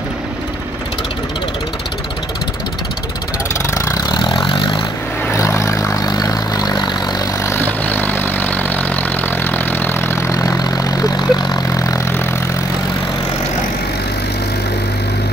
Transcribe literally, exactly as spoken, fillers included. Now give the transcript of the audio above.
(no speech)